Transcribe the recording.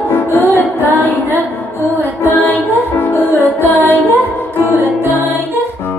売れたいね、売れたいね、売れたいね、くれたいね。